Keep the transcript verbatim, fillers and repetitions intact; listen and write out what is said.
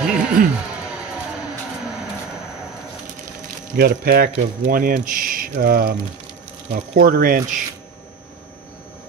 Got a pack of one inch, um, a quarter inch.